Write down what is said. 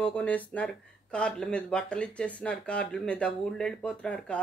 కొనేస్తున్నారు, కార్డుల మీద బట్టలు ఇచ్చేస్తున్నారు, కార్డుల మీద ఊళ్ళు వెళ్ళిపోతున్నారు.